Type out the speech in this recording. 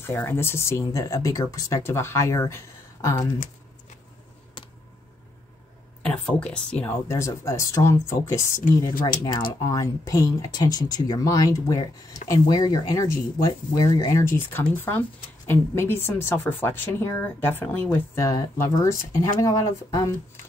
There. And this is seeing a bigger perspective, a higher, and a focus. You know, there's a strong focus needed right now on paying attention to your mind, where your energy, where your energy is coming from, and maybe some self-reflection here, definitely with the Lovers, and having a lot of